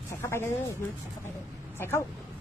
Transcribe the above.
ใส่เข้าไปเลยนะใส่เข้าไปเลย ใส่เข้า